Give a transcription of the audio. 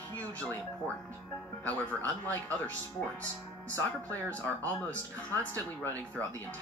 Hugely important. However, unlike other sports, soccer players are almost constantly running throughout the entire